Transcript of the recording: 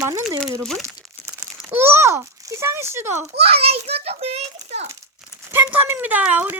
맞는데요, 여러분? 우와! 이상해씨다. 와, 나 이것도 그랬어. 팬텀입니다, 라울이.